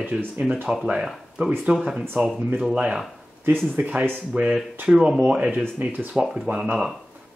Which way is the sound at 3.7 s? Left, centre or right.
Right.